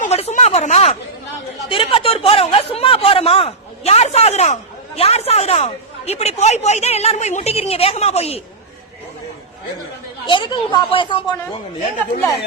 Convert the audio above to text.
உங்கள்ட்ட சும்மா போறோமா? திருப்பத்தூர் போறவங்க சும்மா போறோமா? யார் சாகுறான்? யார் சாகுறான்? இப்படி போய் போய் தான் எல்லாரும் போய் முட்டிக்கிறீங்க. வேகமா போய் எதுக்குங்க பேசாம போன? எங்க பிள்ளை?